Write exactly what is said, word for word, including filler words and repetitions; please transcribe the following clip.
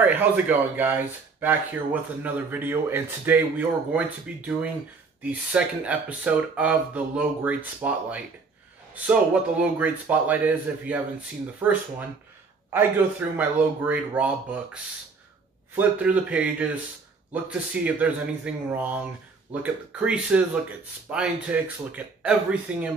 Alright, how's it going, guys? Back here with another video, and today we are going to be doing the second episode of the Low Grade Spotlight. So what the Low Grade Spotlight is, if you haven't seen the first one, I go through my low grade raw books, flip through the pages, look to see if there's anything wrong, look at the creases, look at spine ticks, look at everything in